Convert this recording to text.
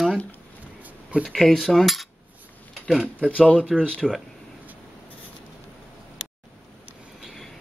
On, put the case on, done. That's all that there is to it.